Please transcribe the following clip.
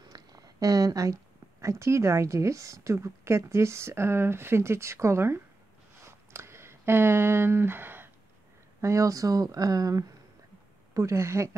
And I tea-dyed this to get this vintage color. And I also put a